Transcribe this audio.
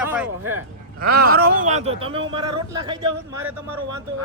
મારો હું વાંધો? તમે હું મારા રોટલા ખાઈ જાવ, મારે તમારો વાંધો.